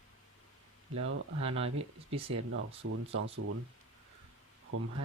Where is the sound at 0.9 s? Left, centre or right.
Right.